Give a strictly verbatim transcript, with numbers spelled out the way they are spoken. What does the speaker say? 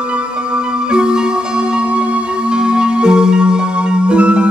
(no speech)